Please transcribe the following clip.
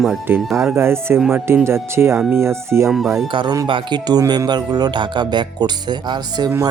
Martin. আর guys, Saint Martin যাচ্ছি আমি আর সিয়াম ভাই, কারণ বাকি ট্যুর মেম্বার গুলো ঢাকা ব্যাক করছে। আর সেন্ট।